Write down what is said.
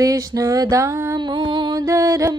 Krishna Damodaram.